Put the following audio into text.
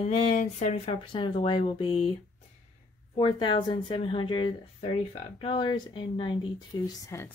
And then 75% of the way will be $4,735.92.